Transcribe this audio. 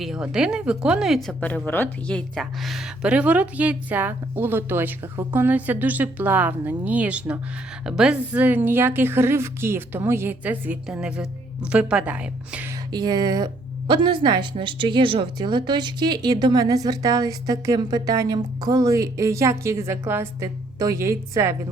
Години виконується переворот яйця. Переворот яйця у лоточках виконується дуже плавно, ніжно, без ніяких ривків, тому яйце звідти не випадає. Однозначно, що є жовті лоточки, і до мене звертались з таким питанням, як їх закласти, то яйце він.